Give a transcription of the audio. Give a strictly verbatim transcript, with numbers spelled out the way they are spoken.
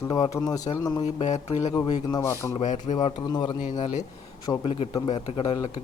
Water എന്ന് വെച്ചാൽ നമ്മൾ ഈ ബാറ്ററിയിലൊക്കെ ഉപയോഗിക്കുന്ന വാട്ടറുണ്ട്. ബാറ്ററി വാട്ടർ എന്ന് പറഞ്ഞു കഴിഞ്ഞാൽ ഷോപ്പിൽ കിട്ടും, ബാറ്ററി കടകളിലൊക്കെ.